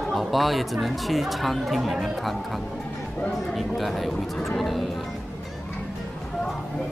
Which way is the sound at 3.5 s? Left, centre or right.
Centre.